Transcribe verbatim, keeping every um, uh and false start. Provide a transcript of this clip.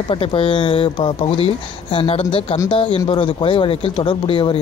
பட்டை பகுதியில் நடந்த கந்தா என்பவரது கொலை வழக்கில் தொடர்புடையவர்.